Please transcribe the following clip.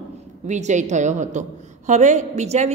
વિજય થયો હતો. હવે બીજા